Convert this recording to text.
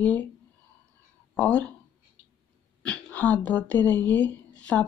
और हाथ धोते रहिए, साफ।